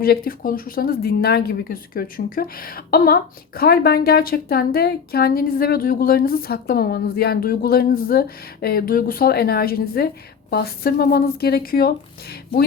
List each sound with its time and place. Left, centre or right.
0.0 s speech: left